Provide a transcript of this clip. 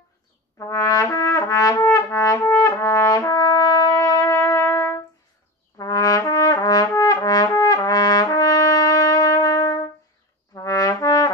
(no speech)